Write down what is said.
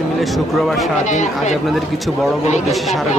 মিলে শুক্রবার সারাদিন আজ আপনাদের কিছু বড় বড় দেশি ষাঁড়।